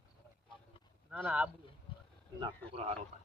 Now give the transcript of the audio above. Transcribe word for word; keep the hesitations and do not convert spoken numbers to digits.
ના ના, આબરૂ. ના, છોકરો સારો.